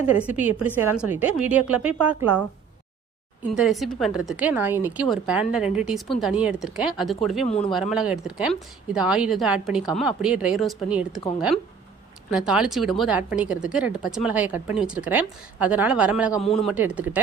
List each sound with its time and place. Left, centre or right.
0.1 s speech: centre
3.5 s speech: centre
16.3 s a man's voice: centre
16.6 s speech: centre